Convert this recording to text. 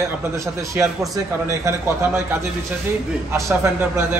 আপনাদের সাথে শেয়ার করছে, কারণ এখানে কথা নয় কাজে বিশ্বাসী। আশরাফ এন্টারপ্রাইজ।